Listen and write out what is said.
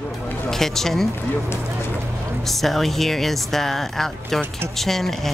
Kitchen. So here is the outdoor kitchen.